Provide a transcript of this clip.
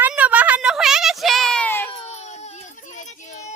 52 52 হয়ে গেছে।